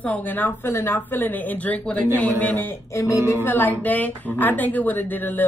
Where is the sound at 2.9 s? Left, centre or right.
Left.